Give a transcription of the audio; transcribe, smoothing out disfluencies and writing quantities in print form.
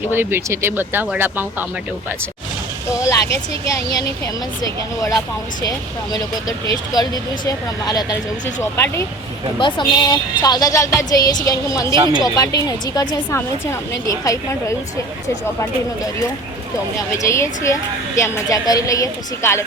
એટલી બધી ભીડ છે, તે બધા વડાપાઉં ખાવા માટે ઊભા છે. તો લાગે છે કે અહીંયાની ફેમસ જગ્યાનું વડાપાઉં છે. તો અમે લોકો તો ટેસ્ટ કરી દીધું છે, પણ અમારે અત્યારે જવું છે ચોપાટી. તો બસ અમે ચાલતા ચાલતા જ જઈએ છીએ, કેમ કે મંદિરની ચોપાટી નજીક જ છે, સામે છે. અમને દેખાઈ પણ રહ્યું છે ચોપાટીનો દરિયો. તો અમે હવે જઈએ છીએ ત્યાં, મજા કરી લઈએ, પછી કાલે.